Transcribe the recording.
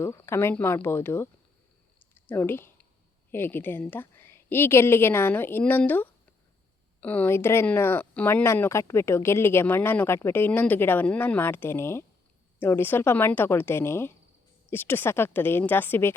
Comment ಮಾಡ್ಬೋದು. ನೋಡಿ ಹೇಗಿದೆ ಅಂತ. ಈ ಗೆಲ್ಲಿಗೆ ನಾನು ಇನ್ನೊಂದು ಇದನ್ನು ಮಣ್ಣನ್ನು ಕಟ್ಟಿಬಿಟ್ಟು, ಗೆಲ್ಲಿಗೆ ಮಣ್ಣನ್ನು ಕಟ್ಟಿಬಿಟ್ಟು ಇನ್ನೊಂದು ಗಿಡವನ್ನು ನಾನು ಮಾಡ್ತೇನೆ. ನೋಡಿ, ಸ್ವಲ್ಪ ಮಣ್ಣು ತಗೊಳ್ತೇನೆ, ಇಷ್ಟು ಸಾಕಾಗ್ತದೆ, ಏನು ಜಾಸ್ತಿ ಬೇಕಾ.